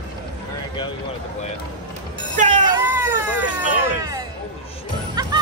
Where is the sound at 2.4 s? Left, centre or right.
Right.